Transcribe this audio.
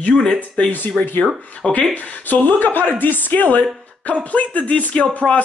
unit that you see right here, okay? So look up how to descale it, complete the descale process.